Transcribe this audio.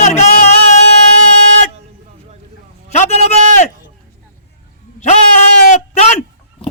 সাবধান হবে, সাবধান।